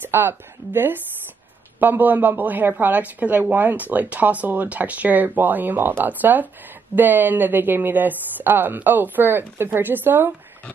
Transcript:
Up this Bumble and Bumble hair product because I want like tousled texture, volume, all that stuff. Then they gave me this, oh, for the purchase though,